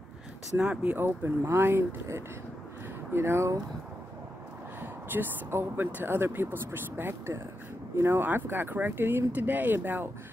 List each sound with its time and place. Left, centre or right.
0.6 s speech: centre
0.9 s speech: right
5.1 s speech: right